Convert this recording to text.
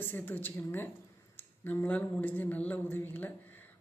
சேர்த்து வச்சுக்கணுங்க. நம்மளால் முடிஞ்ச நல்ல உதவிகளை.